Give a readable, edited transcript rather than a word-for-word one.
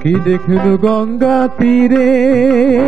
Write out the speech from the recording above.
কি দেখলু গঙ্গা তীরে?